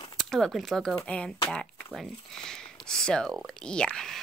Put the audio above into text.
The Webkinz logo and that one. So, yeah.